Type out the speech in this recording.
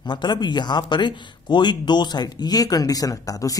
मतलब यहां पर कोई दो साइड, ये कंडीशन हटा दो।